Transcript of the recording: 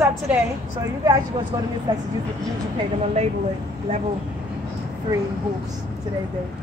Up today, so you guys should go to Nuflex, you pay them and label it level 3 hoops today's date.